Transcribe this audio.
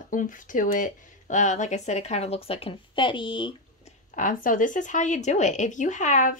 oomph to it. Like I said, it kind of looks like confetti. So this is how you do it. If you have